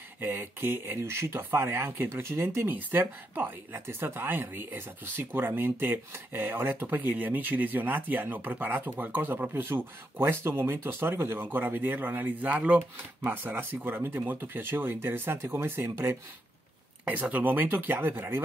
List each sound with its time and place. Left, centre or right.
0.2 s speech: right
17.0 s speech: right